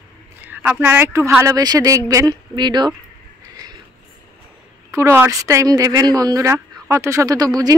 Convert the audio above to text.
আপনারা একটু ভালোবেসে দেখবেন ভিডিও, পুরো ওয়াচ টাইম দেবেন বন্ধুরা। অত শত তো বুঝি।